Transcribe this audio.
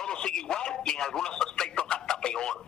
Todo sigue igual y en algunos aspectos hasta peor.